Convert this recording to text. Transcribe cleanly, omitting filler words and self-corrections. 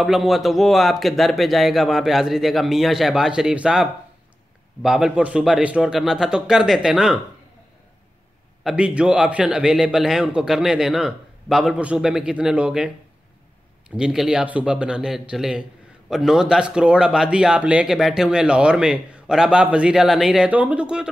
Problem हुआ तो वो आपके दर पे जाएगा, वहाँ पे हाज़िरी देगा। मियाँ शहबाज शरीफ साहब, बहावलपुर सूबा रिस्टोर करना था तो कर देते ना। अभी जो ऑप्शन अवेलेबल हैं उनको करने देना। बहावलपुर सूबे में कितने लोग हैं जिनके लिए आप सूबा बनाने चले हैं, और 9-10 करोड़ आबादी आप लेके बैठे हुए हैं लाहौर में, और अब आप वज़ीर आला नहीं रहे तो हमें तो कोई।